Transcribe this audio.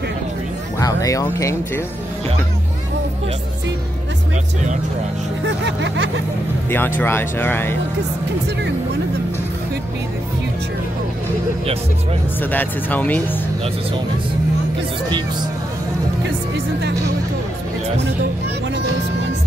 Wow, they all came too? Yeah. Oh, of course. Yep. See, that's the entourage. The entourage, all right. Well, because considering one of them could be the future pope. Yes, that's right. So that's his homies? That's his homies. That's his peeps. Because isn't that how it goes? It's Yes. one of those ones.